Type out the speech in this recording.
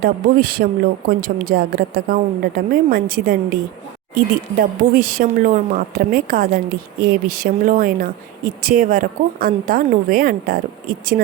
డబ్బు విషయంలో కొంచెం జాగ్రత్తగా ఉండటమే మంచిదండి. ఇది డబ్బు విషయంలో మాత్రమే కాదండి, ఏ విషయంలో అయినా ఇచ్చే వరకు అంతా నువ్వే అంటారు. ఇచ్చిన.